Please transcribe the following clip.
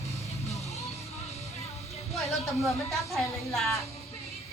ห่วยรถตำรวจมาจับไทยเลยล่ะ